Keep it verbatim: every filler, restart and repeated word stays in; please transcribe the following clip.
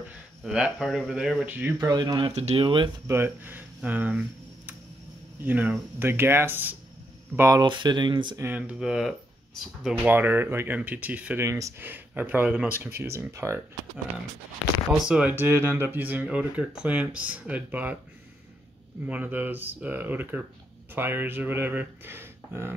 That part over there, which you probably don't have to deal with, but um, you know, the gas bottle fittings and the the water, like N P T fittings, are probably the most confusing part. Um, also, I did end up using Oetiker clamps. I bought one of those uh, Oetiker pliers or whatever. Um,